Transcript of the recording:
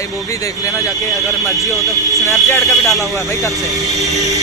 वो भी देख लेना जाके, अगर मर्जी हो तो। स्नैपचैट का भी डाला हुआ है भाई कल से।